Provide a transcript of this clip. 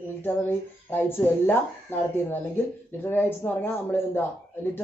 Literary റൈറ്റ്സും എല്ലാം നടത്തിയിരുന്നത്. അല്ലെങ്കിൽ ലിറ്റററി റൈറ്റ്സ് എന്ന് പറഞ്ഞാൽ നമ്മൾ എന്താ?